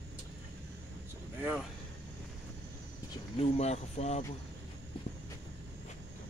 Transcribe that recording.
So now, get your new microfiber.